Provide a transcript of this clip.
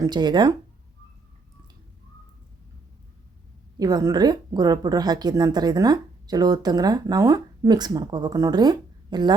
ಚಮಚ. ಈಗ ಇವಾಗ ನೋಡ್ರಿ, ಗುರಳ್ ಪೌಡ್ರ್ ಹಾಕಿದ ನಂತರ ಇದನ್ನು ಚಲೋ ಹೊತ್ತಂಗ್ರ ನಾವು ಮಿಕ್ಸ್ ಮಾಡ್ಕೋಬೇಕು ನೋಡ್ರಿ ಎಲ್ಲ.